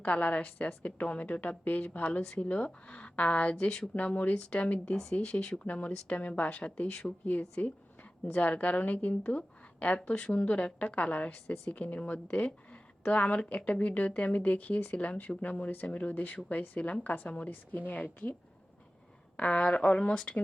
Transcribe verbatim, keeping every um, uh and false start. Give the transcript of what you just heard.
Colour আসছে। আজকে টমেটোটা বেশ ভালো ছিল। আর যে শুকনা মরিচটা আমি দিছি সেই শুকনা মরিচটা আমি বাসাতেই শুকিয়েছি, যার কারণে কিন্তু এত সুন্দর একটা কালার আসছে চিকেনের মধ্যে। তো আমার একটা ভিডিওতে আমি দেখিয়েছিলাম শুকনা মরিচ আমি রোদে শুকাইছিলাম, কাঁচা মরিচ কিনে আর কি। আর অলমোস্ট।